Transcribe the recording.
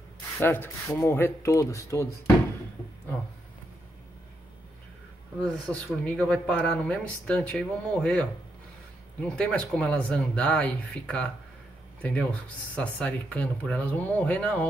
Certo? Vão morrer todas, todas. Ó. Todas essas formigas vai parar no mesmo instante aí, vão morrer, ó. Não tem mais como elas andar e ficar, entendeu? Sassaricando por elas, vão morrer na hora.